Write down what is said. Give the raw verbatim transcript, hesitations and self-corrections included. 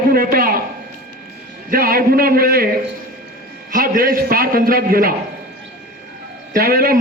होता, ज्या अवगुणामुळे हा देश पारतंत्र्यात गेला. त्यावेळेला.